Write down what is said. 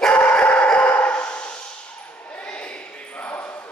Hey, big mouth.